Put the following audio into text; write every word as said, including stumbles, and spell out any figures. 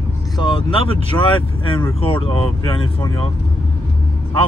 So another drive and record of piano phone, y'all.